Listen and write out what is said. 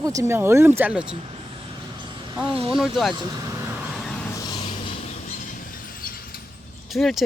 지면 얼른 잘라줘. 아, 오늘도 아주 주혈채.